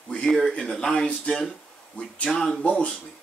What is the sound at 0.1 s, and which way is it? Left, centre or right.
Speech, centre.